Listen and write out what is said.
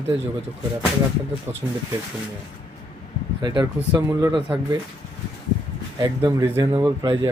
যোগাযোগ করে আপনারা আপনাদের পছন্দের ড্রেসগুলো নেওয়া। আর এটার খুচরা মূল্যটা থাকবে একদম রিজনেবল প্রাইজে।